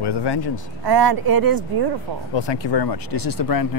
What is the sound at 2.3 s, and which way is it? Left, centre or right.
Speech, left.